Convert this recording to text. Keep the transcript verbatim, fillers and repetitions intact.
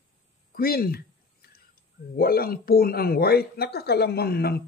Queen. Walang pawn ang white, nakakalamang ng